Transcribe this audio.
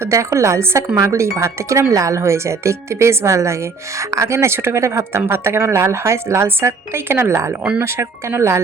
তো দেখো লাল শাক মাখলেই ভাতটা কিরম লাল হয়ে যায়, দেখতে বেশ ভালো লাগে। আগে না ছোটোবেলায় ভাবতাম ভাতটা কেন লাল হয়, লাল শাকটাই কেন লাল, অন্য শাক কেন লাল।